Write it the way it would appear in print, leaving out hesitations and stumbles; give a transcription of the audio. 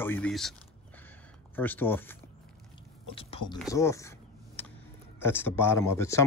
Show you these. First off, let's pull this off. That's the bottom of it. Some